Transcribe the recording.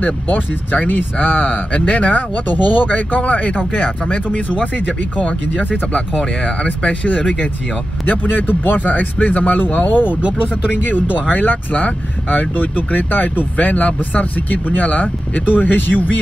The boss is Chinese ah. And then ah, 我就好好共伊讲啦，欸，头家啊，昨暝做咩事我洗11块啊，今日洗16块尔，按呢 special 的你价钱哦。Dia punya itu boss ah explain sama lu ah, oh 21 ringgit untuk Hilux lah, ah, untuk itu kereta itu van lah, besar sikit punya lah, itu HUV.